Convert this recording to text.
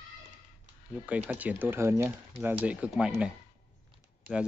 Giúp cây phát triển tốt hơn nhé. Ra rễ cực mạnh này. Ra.